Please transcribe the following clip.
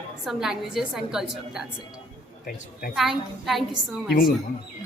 Some languages and culture. That's it. Thanks, thanks. Thank you so much. இவங்க.